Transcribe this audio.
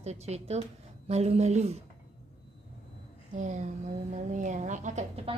7 itu malu-malu. Ya, malu-malu ya. Agak depan.